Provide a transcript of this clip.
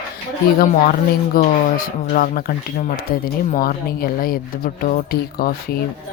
ಈಗ ಮಾರ್ನಿಂಗು ವ್ಲಾಗ್ನ ಕಂಟಿನ್ಯೂ ಮಾಡ್ತಾಯಿದ್ದೀನಿ. ಮಾರ್ನಿಂಗ್ ಎಲ್ಲ ಎದ್ದುಬಿಟ್ಟು ಟೀ, ಕಾಫಿ.